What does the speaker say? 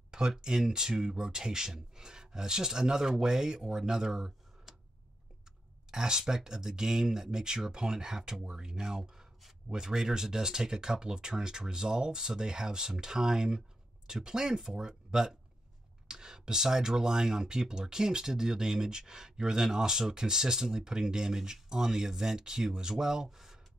put into rotation. It's just another way or another aspect of the game that makes your opponent have to worry. Now, with Raiders, it does take a couple of turns to resolve, so they have some time to plan for it, but besides relying on people or camps to deal damage, you're then also consistently putting damage on the event queue as well.